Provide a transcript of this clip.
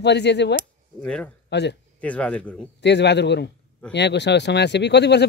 परिचय चाहिँ भयो मेरो? हजुर। तेजबहादुर गुरुङ। तेजबहादुर गुरुङ यहाँको समाजसेवी। कति वर्ष?